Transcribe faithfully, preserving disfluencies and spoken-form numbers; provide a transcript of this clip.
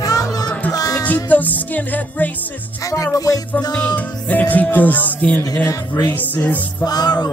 And to keep those skinhead racists far away from me. And to keep those skinhead racists far